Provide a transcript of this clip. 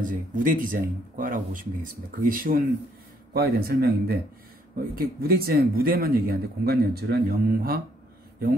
이제 무대 디자인과라고 보시면 되겠습니다. 그게 쉬운 과에 대한 설명인데, 이렇게 무대 디자인 무대만 얘기하는데 공간 연출은 영화,